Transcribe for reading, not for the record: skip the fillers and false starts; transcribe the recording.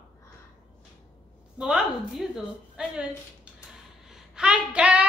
But why would you though? Anyways, hi guys.